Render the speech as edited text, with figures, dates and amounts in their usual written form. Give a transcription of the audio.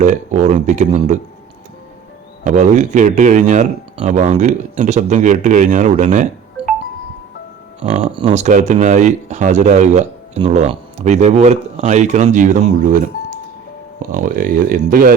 ഓർമ്മിപ്പിക്കുന്നുണ്ട്. അപ്പോൾ അത് കേട്ട് കഴിഞ്ഞാൽ, ആ ബാങ്ക് എന്റെ ശബ്ദം കേട്ട് കഴിഞ്ഞാൽ ഉടനെ നമസ്കാരത്തിനായി ഹാജരാകുക എന്നുള്ളതാണ്. അപ്പോൾ ഇതേപോലെ ആയിരിക്കണം ജീവിതം മുഴുവനും. എന്ത് കാര്യം.